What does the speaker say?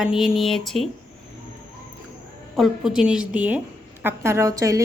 বানিয়ে নিয়েছি অল্প জিনিস দিয়ে। আপনারাও চাইলে।